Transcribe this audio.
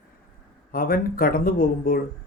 അവൻ കടന്നു പോകുമ്പോൾ.